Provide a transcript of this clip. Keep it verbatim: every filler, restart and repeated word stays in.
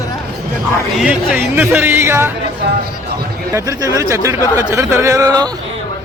ಈಗ ಇನ್ನು ಸರಿ, ಈಗ ಛತ್ರಿ ತಂದ್ರೆ ಛತ್ರಿ ಇಟ್ಕೋತಾರೆ, ಛತ್ರಿ ತರದೇ ಇರೋರು.